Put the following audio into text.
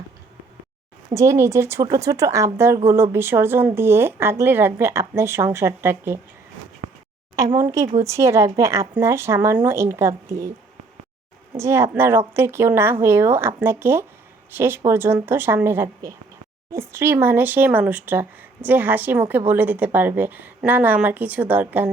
যে নিজের ছোট ছোট আবদারগুলো বিসর্জন দিয়ে আগলে রাখবে আপনার সংসারটাকে, এমনকি গুছিয়ে রাখবে আপনার সামান্য ইনকাম দিয়ে। যে আপনার রক্তের কেউ না হয়েও আপনাকে শেষ পর্যন্ত সামনে রাখবে। স্ত্রী মানে সেই মানুষটা যে হাসি মুখে বলে দিতে পারবে, না না, আমার কিছু দরকার।